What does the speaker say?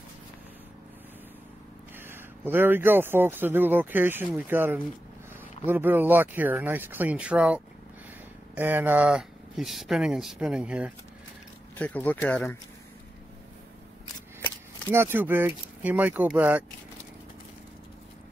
Well, there we go, folks. The new location. We got a little bit of luck here. Nice clean trout. And he's spinning and spinning here. Take a look at him. Not too big. He might go back.